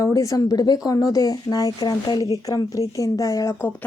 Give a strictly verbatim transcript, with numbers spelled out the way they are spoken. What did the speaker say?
Rowdyism ಬಿಡಬೇಕು ಅನ್ನೋದೇ ನಾಯಕರ ಅಂತ ಇಲ್ಲಿ ವಿಕ್ರಮ್ ಪ್ರೀತಿಯಿಂದ ಹೇಳಕ್ಕೆ ಹೋಗ್ತಾನೆ.